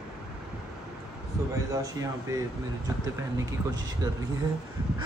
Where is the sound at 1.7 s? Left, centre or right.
Centre.